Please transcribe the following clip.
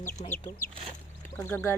Manok na ito. Kagagaling.